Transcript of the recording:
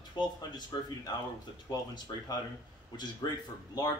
1,200 square feet an hour with a 12-inch spray pattern, which is great for large